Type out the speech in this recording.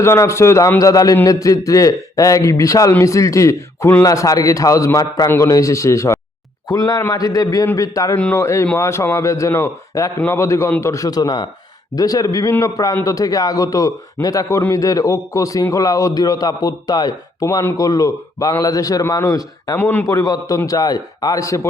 জনাব সৈয়দ আমজাদ আলীর নেতৃত্বে এক বিশাল মিছিলটি খুলনা সার্কিট হাউস মাঠ প্রাঙ্গণে এসে শেষ হয়। খুলনার মাটিতে বিএনপির তারুণ্য এই মহাসমাবেশ যেন এক নবদিগন্তর সূচনা। দেশের বিভিন্ন প্রান্ত থেকে আগত নেতাকর্মীদের ঐক্য, শৃঙ্খলা ও দৃঢ়তা প্রত্যয় প্রমাণ করল বাংলাদেশের মানুষ এমন পরিবর্তন চায়, আর সে।